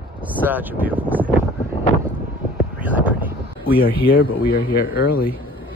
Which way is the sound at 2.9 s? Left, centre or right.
Centre.